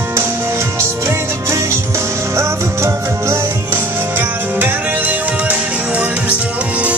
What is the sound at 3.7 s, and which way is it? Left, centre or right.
Music, right.